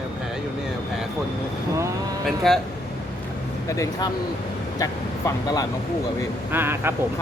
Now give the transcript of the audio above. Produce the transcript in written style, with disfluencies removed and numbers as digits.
แผลอยู่เนี่ยแผลคน เป็นแค่ กระเด็นข้าม จากฝั่งตลาดนกฮูกอะพี่ ครับผม